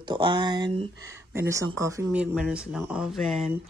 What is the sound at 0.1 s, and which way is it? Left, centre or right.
Speech, centre.